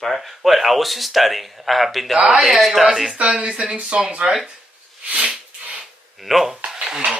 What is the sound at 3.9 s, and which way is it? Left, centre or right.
Speech, centre.